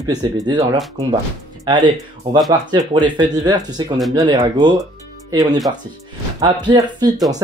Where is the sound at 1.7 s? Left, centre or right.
Centre.